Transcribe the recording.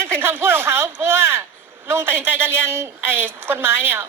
ถึงคำพูดของเขาเพราะว่าลุงตัดสินใจจะเรียนไอ้กฎหมายเนี่ย